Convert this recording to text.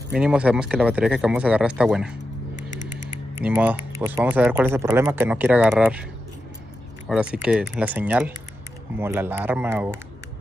Mínimo sabemos que la batería que acabamos de agarrar está buena. Ni modo, pues vamos a ver cuál es el problema, que no quiere agarrar ahora sí que la señal, como la alarma o.